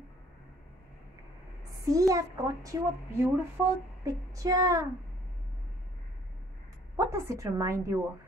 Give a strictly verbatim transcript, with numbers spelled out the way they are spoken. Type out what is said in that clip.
See, I've got you a beautiful picture. What does it remind you of?